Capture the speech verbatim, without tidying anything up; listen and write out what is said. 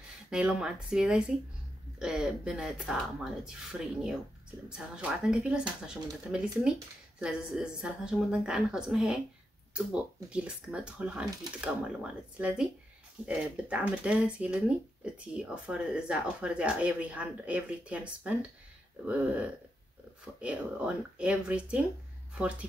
ናይ ሎማዓንቲ ስቤዛይሲ ብነፃ ማለት እዩ፣ free ነይሩ። ሰላሳን ሸውዓተን ከፊለ ሰላሳን ሸሞንተን ተመሊስኒ። ስለዚ እዚ ሰላሳን ሸሞንተን ከዓ ንከፅንሖ እየ፣ ፅቡቅ deals ክመፅእ ከሎ ከዓ ይጥቀመሉ ማለት እዩ። ስለዚ ብጣዕሚ ደስ ኢልኒ እቲ offer፣ እዛ offer እዚኣ every ten spend on everything forty.